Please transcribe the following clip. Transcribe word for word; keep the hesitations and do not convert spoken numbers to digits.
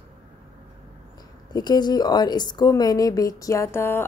ठीक है जी। और इसको मैंने बेक किया था।